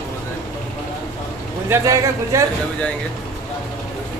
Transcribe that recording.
गुलजार जाएगा, गुलजार कभी जाएंगे।